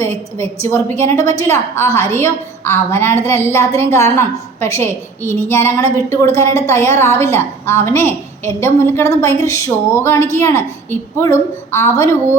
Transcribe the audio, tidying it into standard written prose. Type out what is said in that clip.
വെച്ച് പൊറപ്പിക്കാനായിട്ട് പറ്റില്ല. ആ ഹരിയോ അവനാണിതിനെല്ലാത്തിനും കാരണം. പക്ഷേ ഇനി ഞാൻ അങ്ങനെ വിട്ടുകൊടുക്കാനായിട്ട് തയ്യാറാവില്ല. അവനെ എന്റെ മുന്നിൽ കിടന്ന് ഭയങ്കര ഷോ കാണിക്കുകയാണ്. ഇപ്പോഴും അവന്.